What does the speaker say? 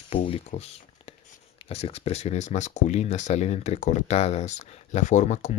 Públicos. Las expresiones masculinas salen entrecortadas, la forma como